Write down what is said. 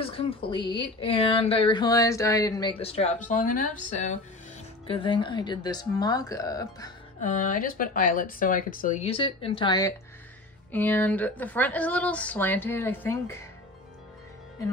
Is complete, and I realized I didn't make the straps long enough, so good thing I did this mock-up. I just put eyelets so I could still use it and tie it. And the front is a little slanted, I think. In